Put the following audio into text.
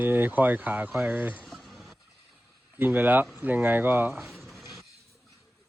ค่อยขาค่อย กินไปแล้วยังไงก็